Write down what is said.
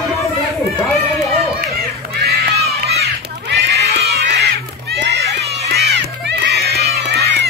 Balik lagi, ayo.